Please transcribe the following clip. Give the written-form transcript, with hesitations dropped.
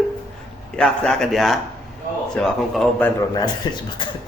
Yak sa ka diha. So akong kauban Ronald.